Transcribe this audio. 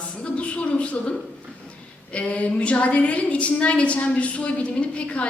Aslında bu sorunsalın mücadelelerin içinden geçen bir soy bilimini pekala.